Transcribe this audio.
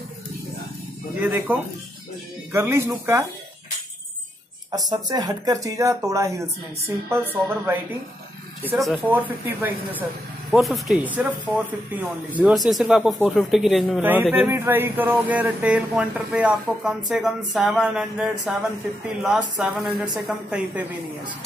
ये देखो girlish look का और सबसे हटकर चीज है तोड़ा हील्स में, simple sober variety, सिर्फ 450 प्राइस में सर। 450? सिर्फ 450 ओनली। व्यूअर्स ये सिर्फ आपको 450 की रेंज में मिल रहा है। कहीं पे भी ट्राई करोगे रिटेल काउंटर पे आपको कम से कम 700, 750, लास्ट 700 से कम कहीं पे भी नहीं है।